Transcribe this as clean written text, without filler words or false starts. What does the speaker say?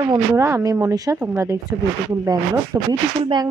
বন্ধুরা, আমি মনীষা, তোমরা দেখছো বিউটিফুল ব্যাঙ্গালোর। তো বিউটিফুল।